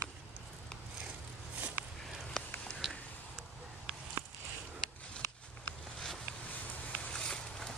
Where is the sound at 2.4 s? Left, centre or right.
Centre.